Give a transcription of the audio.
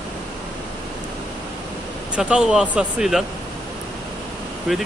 Çatal vasıtasıyla.